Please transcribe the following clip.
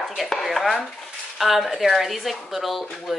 To get three of them. There are these like little wood